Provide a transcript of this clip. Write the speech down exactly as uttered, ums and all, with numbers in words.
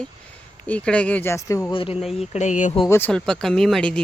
ಈ ಕಡೆಗೆ ಜಾಸ್ತಿ ಹೋಗೋದ್ರಿಂದ ಈ ಕಡೆಗೆ ಹೋಗೋದು ಸ್ವಲ್ಪ ಕಮ್ಮಿ ಮಾಡಿದ್ದೀವಿ.